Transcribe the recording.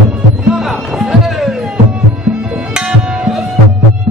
I noga. Hej!